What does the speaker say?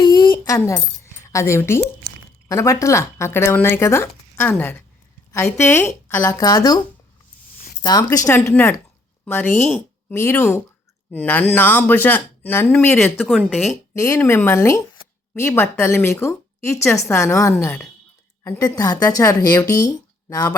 అన్నాడు. అదేమిటి, మన బట్టలా అక్కడే ఉన్నాయి కదా అన్నాడు. అయితే అలా కాదు, రామకృష్ణ అంటున్నాడు, మరి మీరు నన్ను మీరు ఎత్తుకుంటే నేను మిమ్మల్ని మీ బట్టల్ని మీకు ఇచ్చేస్తాను అన్నాడు. అంటే తాతాచారు ఏమిటి, నా